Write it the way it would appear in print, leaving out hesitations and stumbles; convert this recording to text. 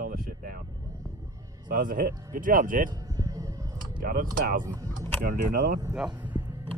All the shit down. So that was a hit. Good job, Jade. Got 1,000. You want to do another one? No.